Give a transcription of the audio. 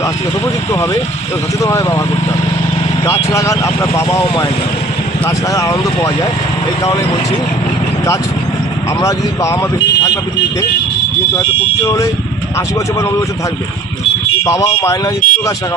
গাছটি যথোপযুক্তভাবে এবং সচেতনভাবে ব্যবহার করতে হবে। গাছ লাগান আপনার বাবা ও মায়ের নামে। গাছ লাগার আনন্দ পাওয়া যায়। এই কারণে বলছি, গাছ আমরা যদি বাবা মা বেশি থাকবে পৃথিবীতে, কিন্তু হয়তো খুব জোর হলে 80 বছর বা 90 বছর থাকবে। বাবা ও মায়ের নামে যদি দুটো গাছ লাগানো।